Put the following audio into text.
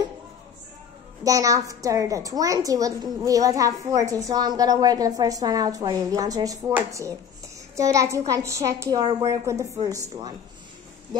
Then after the 20, we would have 40. So I'm going to work the first one out for you. The answer is 40. So that you can check your work with the first one.